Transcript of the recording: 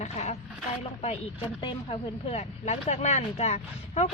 นะคะ ใส่ลงไปอีกจนเต็มค่ะเพื่อนๆ หลังจากนั้นจ้ะเฮา